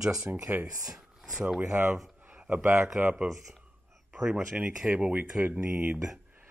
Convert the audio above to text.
Just in case. So we have a backup of pretty much any cable we could need.